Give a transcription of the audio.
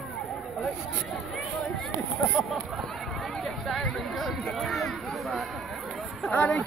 Ali.